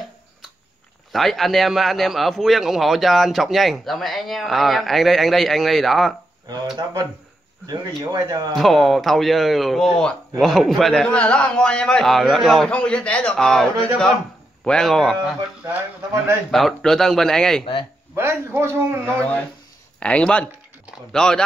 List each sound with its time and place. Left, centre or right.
1.1 s a man's voice: centre
6.8 s speech: right
8.5 s a man's voice: centre
11.1 s a man's voice: centre
12.6 s a man's voice: centre
16.4 s a man's voice: centre
18.1 s a man's voice: right
19.1 s a man's voice: centre